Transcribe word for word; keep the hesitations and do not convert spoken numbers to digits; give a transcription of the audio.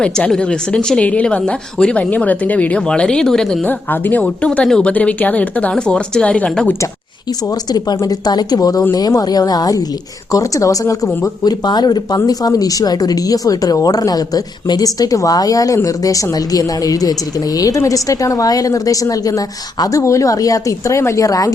വെച്ചാൽ ഒരു റെസിഡൻഷ്യൽ ഏരിയയിൽ വന്ന ഒരു വന്യമൃഗത്തിന്റെ വീഡിയോ വളരെ ദൂരെ നിന്ന് അതിനെ ഒട്ടും തന്നെ ഉപദ്രവിക്കാതെ എടുത്തതാണ് ഫോറസ്റ്റുകാർ കണ്ട കുറ്റം. ഈ ഫോറസ്റ്റ് ഡിപ്പാർട്ട്മെന്റിൽ തലയ്ക്ക് ബോധവും നിയമം അറിയാവുന്ന ആരുമില്ലേ? കുറച്ച് ദിവസങ്ങൾക്ക് മുമ്പ് ഒരു പാലോട് ഒരു പന്നി ഫാമിന്റെ ഇഷ്യൂ ആയിട്ട് ഒരു D F O ഇട്ടൊരു ഓർഡറിനകത്ത് മജിസ്ട്രേറ്റ് വായാലെ നിർദ്ദേശം നൽകി എന്നാണ് എഴുതി വെച്ചിരിക്കുന്നത്. ഏത് മജിസ്ട്രേറ്റാണ് വായാലെ നിർദ്ദേശം നൽകുന്നത്? അതുപോലും അറിയാത്ത ഇത്രയും വലിയ റാങ്ക്.